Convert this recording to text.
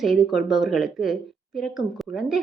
செய்து கொள்பவர்களுக்கு பிறக்கும் குழந்தைகள்.